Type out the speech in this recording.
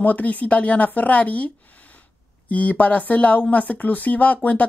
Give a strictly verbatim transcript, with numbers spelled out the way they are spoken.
Automotriz italiana Ferrari. Y para hacerla aún más exclusiva, cuenta